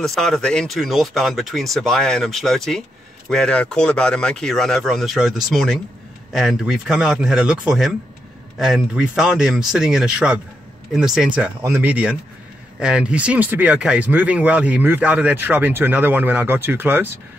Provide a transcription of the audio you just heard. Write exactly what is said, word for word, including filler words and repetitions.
The side of the N two northbound between Sibaya and Umdloti, we had a call about a monkey run over on this road this morning, and we've come out and had a look for him, and we found him sitting in a shrub in the center on the median, and he seems to be okay. He's moving well. He moved out of that shrub into another one when I got too close.